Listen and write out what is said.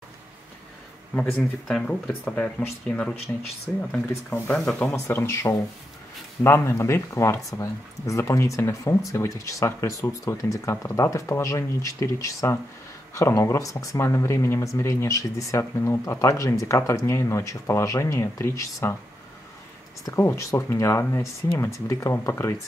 Магазин VIPTime.ru представляет мужские наручные часы от английского бренда Thomas Earnshaw. Данная модель кварцевая. Из дополнительных функций в этих часах присутствует индикатор даты в положении 4 часа, хронограф с максимальным временем измерения 60 минут, а также индикатор дня и ночи в положении 3 часа. Стекло у часов минеральное с синим антибликовым покрытием.